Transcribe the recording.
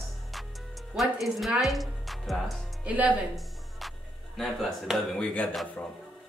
What is 9 plus 11? 9 plus 11, where you got that from?